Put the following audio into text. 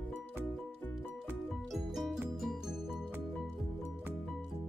(no speech)